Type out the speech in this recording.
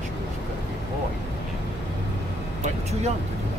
She was going to be a boy. But You're too young to do that.